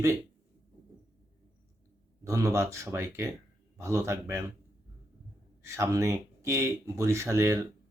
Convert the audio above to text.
ধন্যবাদ সবাইকে, ভালো থাকবেন। সামনে কে বরিশালের